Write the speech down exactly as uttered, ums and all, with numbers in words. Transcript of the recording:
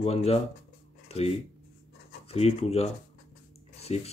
One जा three, three to जा six.